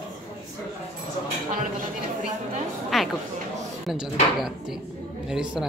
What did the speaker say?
Hanno le patatine fritte. Ecco. Mangiare dai gatti. Nel ristorante.